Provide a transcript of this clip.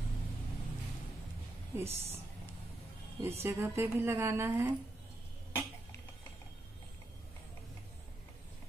इस जगह पे भी लगाना है।